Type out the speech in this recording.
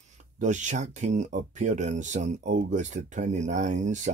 The shocking appearance on August 29th.